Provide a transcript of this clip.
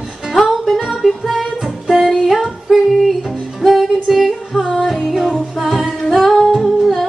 Open up your plans and then you're free. Look into your heart and you'll find love, love.